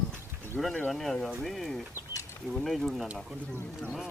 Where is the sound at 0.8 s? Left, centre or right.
Centre.